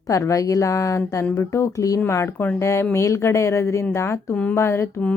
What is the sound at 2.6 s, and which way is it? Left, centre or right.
A woman's voice, left.